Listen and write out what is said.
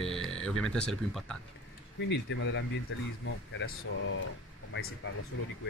E ovviamente essere più impattanti. Quindi il tema dell'ambientalismo, che adesso ormai si parla solo di questo,